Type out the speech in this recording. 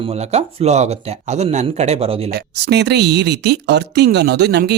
ಮೂಲಕ ಫ್ಲೋ ಆಗುತ್ತೆ, ಅದು ನನ್ನ ಕಡೆ ಬರೋದಿಲ್ಲ. ಸ್ನೇಹಿತರೆ, ಈ ರೀತಿ ಅರ್ಥಿಂಗ್ ಅನ್ನೋದು ನಮಗೆ.